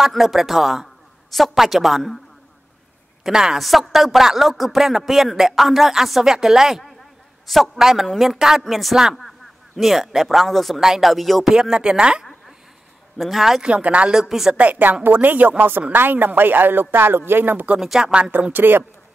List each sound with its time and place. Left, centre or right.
0.1 s speech: centre
3.3 s speech: centre
11.5 s speech: centre
13.2 s speech: centre
13.6 s speech: right
17.7 s speech: centre
18.5 s speech: right